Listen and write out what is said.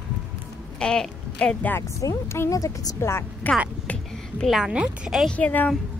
Εντάξει, είναι το Kids Planet. Έχει εδώ.